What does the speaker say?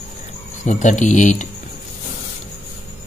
So 38.